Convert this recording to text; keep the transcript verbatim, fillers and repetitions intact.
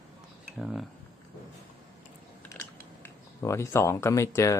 ตัวที่สองก็ไม่เจอ